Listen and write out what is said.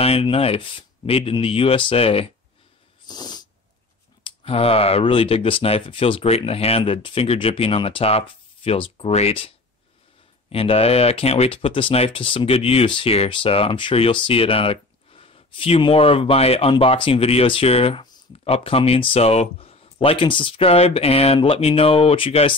Knife, made in the USA. I really dig this knife. It feels great in the hand. The finger jimping on the top feels great. And I can't wait to put this knife to some good use here. So I'm sure you'll see it on a few more of my unboxing videos here upcoming. So like and subscribe, and let me know what you guys